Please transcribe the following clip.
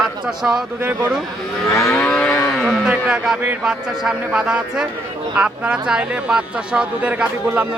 বাচ্চা সহ দুধের গরু, প্রত্যেকটা গাভীর বাচ্চার সামনে বাঁধা আছে। আপনারা চাইলে বাচ্চা সহ দুধের গাভী বললাম।